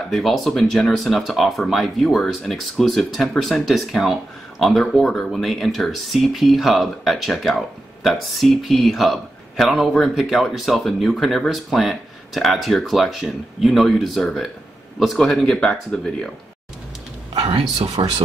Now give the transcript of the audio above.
They've also been generous enough to offer my viewers an exclusive 10% discount on their order when they enter CPHub at checkout. That's CPHub. Head on over and pick out yourself a new carnivorous plant to add to your collection. You know you deserve it. Let's go ahead and get back to the video. All right, so far so